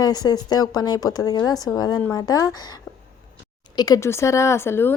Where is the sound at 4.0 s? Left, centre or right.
Left.